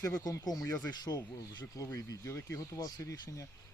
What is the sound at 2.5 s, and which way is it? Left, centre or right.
Speech, left.